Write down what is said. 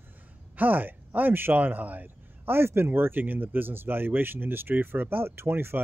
Hi, I'm Sean Hyde. I've been working in the business valuation industry for about 25